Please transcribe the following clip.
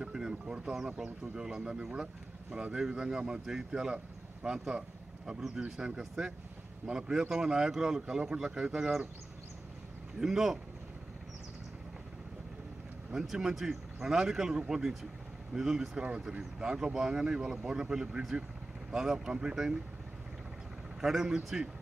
చెప్పి నేను కోరుతా ఉన్నా ప్రభుత్వ ఉద్యోగులందరినీ కూడా. మరి అదేవిధంగా మన జగిత్యాల ప్రాంత అభివృద్ధి విషయానికి వస్తే మన ప్రియతమ నాయకురాలు కల్వకుంట్ల కవిత గారు ఎన్నో మంచి మంచి ప్రణాళికలు రూపొందించి నిధులు తీసుకురావడం జరిగింది. దాంట్లో భాగంగానే ఇవాళ బోర్నపల్లి బ్రిడ్జి దాదాపు కంప్లీట్ అయింది. కడెం నుంచి